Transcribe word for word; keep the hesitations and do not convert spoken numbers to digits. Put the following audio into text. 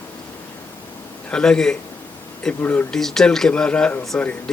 అలాగే ఇప్పుడు digital camera, sorry.